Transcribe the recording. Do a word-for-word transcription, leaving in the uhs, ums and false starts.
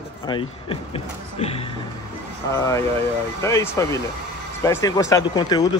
Aí. Ai, ai, ai. Então é isso, família. Espero que tenham gostado do conteúdo.